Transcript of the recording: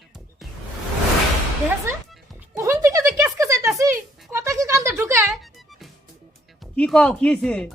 দেখেছে কখন থেকে যে কেস কেসাইতাছি, কথা কি কান্দে ঢুকে? কি কও, কি হয়েছে?